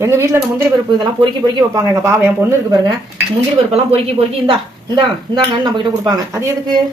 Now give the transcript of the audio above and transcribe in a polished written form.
எங்கள் வீட்டில் அந்த முந்திரி பருப்பு இதெல்லாம் பொறுக்கி பொறுக்கி வைப்பாங்க. எங்கள் பாவம் என் பொண்ணு இருக்கு பாருங்க, முந்திரி பருப்பெல்லாம் பொறுக்கி பொறுக்கி இந்தா இந்தாங்க இந்தாங்கன்னு நம்ம கிட்ட கொடுப்பாங்க. அது எதுக்கு?